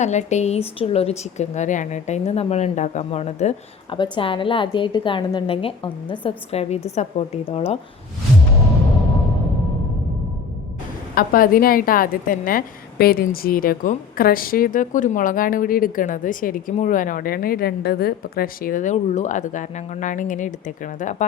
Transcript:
നല്ല ടേസ്റ്റുള്ളൊരു ചിക്കൻ കറിയാണ് കേട്ടോ ഇന്ന് നമ്മൾ ഉണ്ടാക്കാൻ പോണത്. അപ്പോൾ ചാനൽ ആദ്യമായിട്ട് കാണുന്നുണ്ടെങ്കിൽ ഒന്ന് സബ്സ്ക്രൈബ് ചെയ്ത് സപ്പോർട്ട് ചെയ്തോളൂ. അപ്പോൾ അതിനായിട്ട് ആദ്യം തന്നെ പെരുംജീരകവും ക്രഷ് ചെയ്ത കുരുമുളകാണ് ഇവിടെ എടുക്കുന്നത്. ശരിക്കും മുഴുവനോടെയാണ് ഇടേണ്ടത്. ഇപ്പോൾ ക്രഷ് ചെയ്തതേ ഉള്ളൂ, അത് കാരണം കൊണ്ടാണ് ഇങ്ങനെ എടുത്തേക്കണത്. അപ്പോൾ